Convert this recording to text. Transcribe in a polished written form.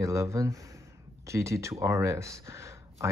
11 GT2 RS.